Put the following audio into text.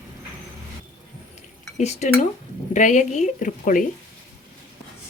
ಇಷ್ಟನ್ನು ಡ್ರೈಯಾಗಿ ರುಬ್ಕೊಳ್ಳಿ.